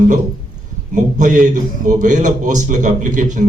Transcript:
35,000 పోస్టులకు అప్లికేషన్.